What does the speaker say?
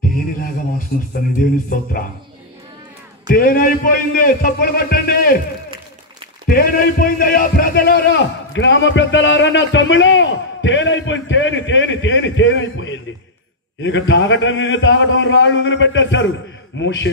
తేనెలాగా వాసన వస్తాను. దేవుని స్తోత్రం. తేనె అయిపోయింది, చప్పలు కొట్టండి. తేనె అయిపోయింది అయ్యా ప్రజలారా, గ్రామ పెద్దలారా, నా తమ్ముడు, తేనె అయిపోయింది. తేనె తేనె తేనె తేనె అయిపోయింది. ఇక తాగటమే తాగటం, రాళ్ళు వదిలిపెట్టేశారు. మోషే.